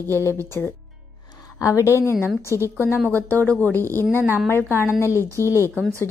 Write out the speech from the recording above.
ലഭിച്ചത്. അവിടെ നിന്നും ചിരിക്കുന്ന മുഖത്തോടുകൂടി ഇന്ന് നമ്മൾ കാണുന്ന ലിജിയിലേക്കും.